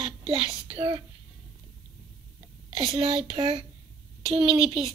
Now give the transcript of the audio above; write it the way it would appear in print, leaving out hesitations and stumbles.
A blaster, a sniper, two mini pistols.